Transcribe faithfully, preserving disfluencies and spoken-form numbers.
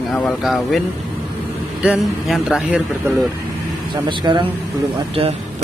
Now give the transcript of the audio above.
Awal kawin dan yang terakhir bertelur. Sampai sekarang belum ada.